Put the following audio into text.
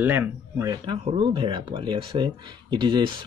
lamb. মোৰ এটা সৰু ভেড়া পোৱালি আছে। It is a